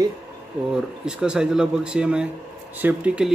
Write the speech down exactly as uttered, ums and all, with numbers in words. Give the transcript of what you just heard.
और इसका साइज लगभग सेम है। सेफ्टी के लिए।